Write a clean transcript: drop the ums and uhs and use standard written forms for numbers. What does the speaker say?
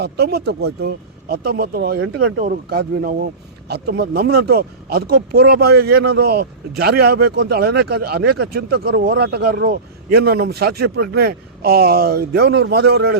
19ಕ್ಕೆ ಹೋಯ್ತು. 19 8 ಗಂಟೆವರೆಗೂ ಕಾದ್ವಿ ನಾವು. 19 ನಮ್ಮದಂತೂ ಅದಕ್ಕೂ ಪೂರ್ವಭಾವಿಯಾಗಿ ಏನಾದ್ರು ಜಾರಿ ಆಗಬೇಕು ಅಂತ ಅನೇಕ ಅನೇಕ ಚಿಂತಕರು, ಹೋರಾಟಗಾರರು ಏನು ನಮ್ಮ ಸಾಕ್ಷಿ ಪ್ರಜ್ಞೆ ದೇವನೂರು ಮಾದೇವರು ಹೇಳಿ.